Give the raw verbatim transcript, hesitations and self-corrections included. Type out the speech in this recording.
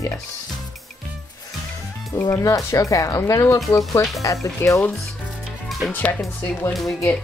Yes. Ooh, I'm not sure. Okay, I'm gonna look real quick at the guilds and check and see when we get.